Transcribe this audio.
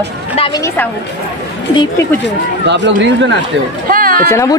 दामिनी साहू, दीप्ति कुजूर। तो आप लोग रील्स बनाते हो? हाँ। तो चना बूट।